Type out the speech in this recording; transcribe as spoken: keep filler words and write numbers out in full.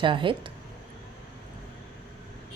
आहेत.